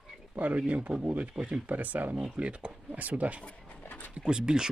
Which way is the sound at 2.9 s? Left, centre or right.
Right.